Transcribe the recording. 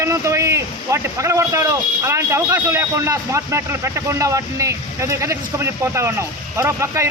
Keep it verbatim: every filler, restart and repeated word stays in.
పోయి వాటిని పగలగొడతాడు. అలాంటి అవకాశం లేకుండా స్మార్ట్ మీటర్లు పెట్టకుండా వాటిని కిందకి తీసుకోమని చెప్పిపోతా ఉన్నాం. మరో పక్క.